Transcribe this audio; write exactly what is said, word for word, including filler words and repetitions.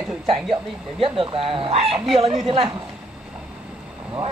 Thử trải nghiệm đi để biết được là tắm bia nó như thế nào.